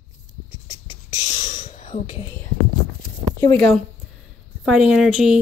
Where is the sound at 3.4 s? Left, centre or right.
Centre.